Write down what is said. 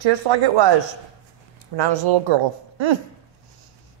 Just like it was when I was a little girl.